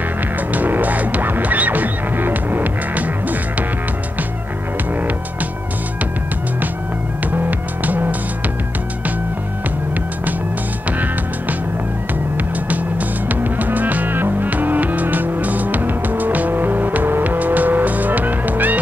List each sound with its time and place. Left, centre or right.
0.5 s music: right
7.8 s music: right
13.3 s music: right